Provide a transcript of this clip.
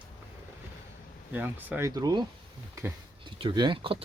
양 사이드로 이렇게 뒤쪽에 커튼.